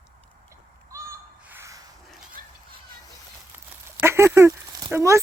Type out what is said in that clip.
Du måste.